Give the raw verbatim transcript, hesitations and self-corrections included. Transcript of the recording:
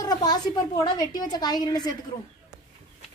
பாசிப்பருப்போட வெட்டி வச்ச காய்கறிகளை சேர்த்துக்கிறோம்.